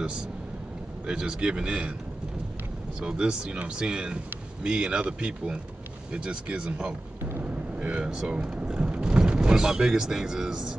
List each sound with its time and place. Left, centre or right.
1.0 s speech: centre
3.0 s speech: centre